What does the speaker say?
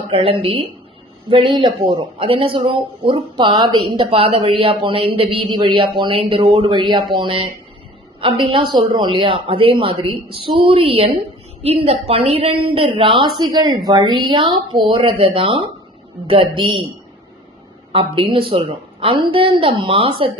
கிளம்பி வெளியில போறோம். அது என்ன சொல்றோம்? ஒரு பாதை, இந்த பாதை வழியா போனேன், இந்த வீதி வழியா போனேன், இந்த ரோடு வழியா போனேன் அப்படின்லாம் சொல்றோம் இல்லையா? அதே மாதிரி சூரியன் இந்த 12 ராசிகள் வழியா போறதான் கதி அப்படின்னு சொல்றோம். அந்தந்த மாசத்துல.